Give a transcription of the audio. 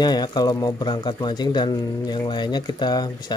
Ya, kalau mau berangkat mancing, dan yang lainnya kita bisa.